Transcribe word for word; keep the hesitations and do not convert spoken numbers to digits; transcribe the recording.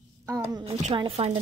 Um, I'm trying to find